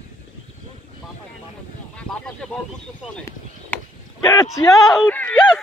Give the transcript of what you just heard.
বাতাসে বল ঘুরতেছে অনেক। Catch out, yes.